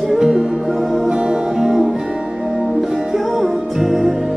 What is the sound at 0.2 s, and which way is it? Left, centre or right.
Music, right.